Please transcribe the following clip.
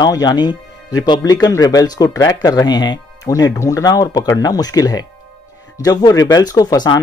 यानी रिपब्लिकन रेबेल्स को ट्रैक कर रहे हैं, उन्हें ढूंढना और पकड़ना मुश्किल है। जब वो रिबेल्स को फंसाने